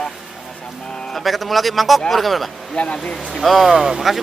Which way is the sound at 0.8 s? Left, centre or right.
Centre.